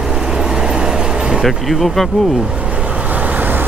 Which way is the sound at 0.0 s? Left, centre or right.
Centre.